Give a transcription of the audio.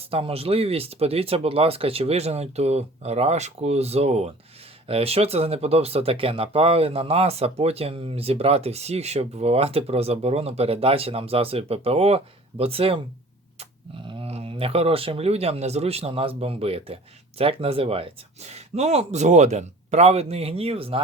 Та можливість, подивіться, будь ласка, чи виженуть ту рашку з ООН. Що це за неподобство таке? Напали на нас, а потім зібрати всіх, щоб волати про заборону передачі нам засобів ППО, бо цим нехорошим людям незручно нас бомбити. Це як називається. Ну, згоден. Праведний гнів, знаєте.